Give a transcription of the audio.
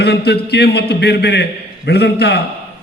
ಬೆಳೆದಂಥದಕ್ಕೆ ಮತ್ತು ಬೇರೆ ಬೇರೆ ಬೆಳೆದಂಥ.